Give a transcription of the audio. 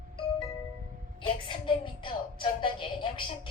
약 300m 전방에 60.